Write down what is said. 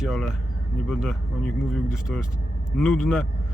Ale nie będę o nich mówił, gdyż to jest nudne.